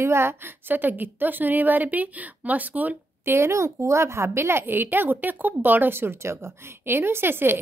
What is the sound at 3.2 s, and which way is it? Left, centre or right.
A woman's voice, right.